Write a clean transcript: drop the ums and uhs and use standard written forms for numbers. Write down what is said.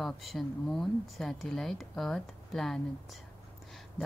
Option: Moon, satellite, Earth, planet. The